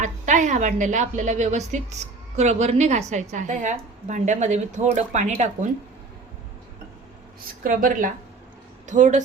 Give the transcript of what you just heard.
आत्ता ह्या भांड्याला आपल्याला व्यवस्थित स्क्रबरने घासायचं आहे. आता ह्या भांड्यामध्ये मी थोडं पाणी टाकून स्क्रबरला थोडं.